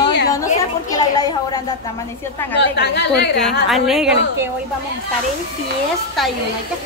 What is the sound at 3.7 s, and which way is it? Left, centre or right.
Speech, centre.